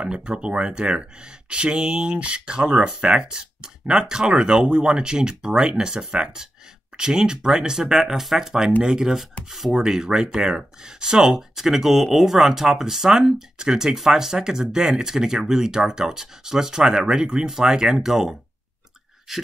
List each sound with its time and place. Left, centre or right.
0.3 s speech: right; by 19.4 s centre